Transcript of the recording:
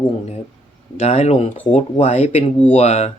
วงศ์นะครับได้ลงโพสต์ไว้เป็นวัว